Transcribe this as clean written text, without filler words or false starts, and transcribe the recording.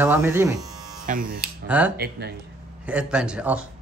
Devam edeyim mi? Sen bilirsin. Ha? Et bence. Et bence al.